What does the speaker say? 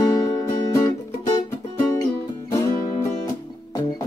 (no speech)